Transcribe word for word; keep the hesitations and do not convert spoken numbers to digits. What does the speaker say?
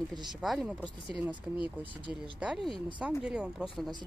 Не переживали, мы просто сели на скамейку и сидели, ждали. И на самом деле он просто нас.